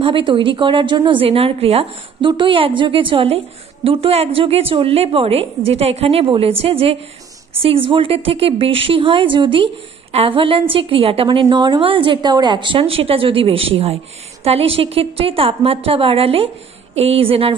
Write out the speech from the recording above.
ভাবে তৈরি করার জন্য জেনার ক্রিয়া দুটোই একযোগে চলে। দুটো একযোগে চললে পরে যেটা এখানে বলেছে যে 6 ভোল্টের থেকে বেশি হয় যদি অ্যাভালাঞ্চে ক্রিয়াটা, মানে নর্মাল যেটা ওর অ্যাকশন সেটা যদি বেশি হয়, তাহলে সেক্ষেত্রে তাপমাত্রা বাড়ালে এই জেনার।